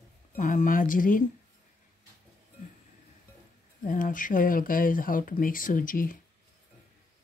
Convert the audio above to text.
My margarine. Then I'll show you guys how to make suji.